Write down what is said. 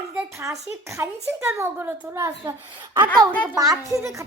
이제 다시 간식을 먹으러 돌아왔어요. 아까 우리가 마트를.